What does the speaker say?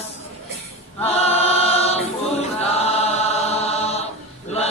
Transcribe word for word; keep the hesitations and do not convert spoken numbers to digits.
Empordà.